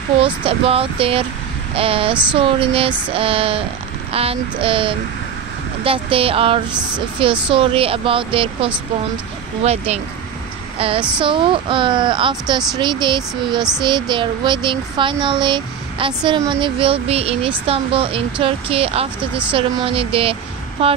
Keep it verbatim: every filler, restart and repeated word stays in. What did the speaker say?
Post about their uh, soreness uh, and um, that they are feel sorry about their postponed wedding. Uh, so uh, after three days we will see their wedding finally, and ceremony will be in Istanbul in Turkey. After the ceremony, the